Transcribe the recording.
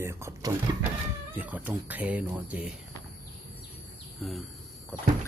Qhov rooj, ces qhov rooj qheb no ces qhov rooj.